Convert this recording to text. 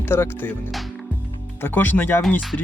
Інтерактивним. Також наявність.